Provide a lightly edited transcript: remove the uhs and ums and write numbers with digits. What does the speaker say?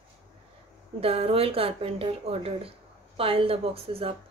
The royal carpenter ordered, "Pile the boxes up.